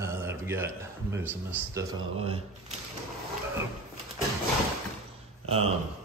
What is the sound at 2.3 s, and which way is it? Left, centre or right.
Speech, right.